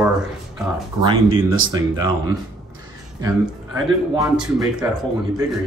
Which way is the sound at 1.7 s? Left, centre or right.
Centre.